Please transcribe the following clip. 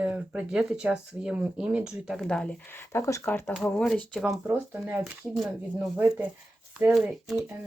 приділяти час своєму іміджу і так далі. Також карта говорить, що вам просто необхідно відновити сили і